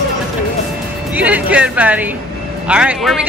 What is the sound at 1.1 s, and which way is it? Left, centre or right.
Music, centre.